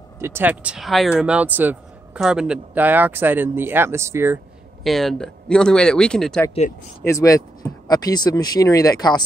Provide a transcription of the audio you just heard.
detect higher amounts of carbon dioxide in the atmosphere, and the only way that we can detect it is with a piece of machinery that costs